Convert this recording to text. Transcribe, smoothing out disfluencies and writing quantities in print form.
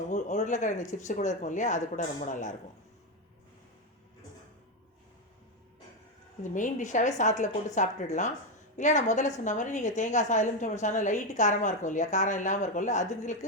உருளைக்கிழங்கு சிப்ஸு கூட இருக்கும் இல்லையா, அது கூட ரொம்ப நல்லாயிருக்கும். இது மெயின் டிஷ்ஷாகவே சாதத்தில் போட்டு சாப்பிட்டுடலாம். இல்லை நான் முதல்ல சொன்ன மாதிரி நீங்கள் தேங்காய் சாதம், எலுமிச்சம்பழம் சாதம் லைட்டு காரமாக இருக்கும் இல்லையா, காரம் இல்லாமல் இருக்கும்ல, அதுங்களுக்கு.